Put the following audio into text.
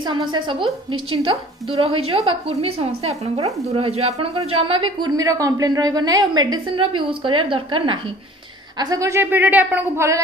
ସମସ୍ୟା ସବୁ ନିଶ୍ଚିନ୍ତ ଦୂର ହୋଇଯିବ ବା କୃମି ସମସ୍ୟା ଆପଣଙ୍କର ଦୂର ହୋଇଯିବ। ଆପଣଙ୍କର ଜମା ବି କୃମିର କମ୍ପ୍ଲେନ୍ ରହିବ ନାହିଁ ଆଉ ମେଡ଼ିସିନର ବି ୟୁଜ୍ କରିବାର ଦରକାର ନାହିଁ। ଆଶା କରୁଛି ଏ ଭିଡ଼ିଓଟି ଆପଣଙ୍କୁ ଭଲ।